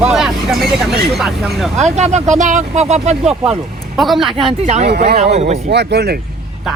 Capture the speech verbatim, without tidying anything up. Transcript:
ગમે તે ગમે તે પાછું અમને. અરે તો આપણે ગમે આ પગ પર જ નાખવાનું. પગમ નાખે હંતી જવાનું ઉપર ના આવે તો પછી. વાંધો નહીં.